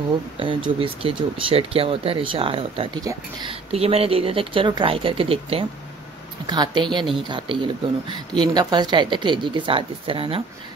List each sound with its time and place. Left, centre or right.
0.4 s speech: centre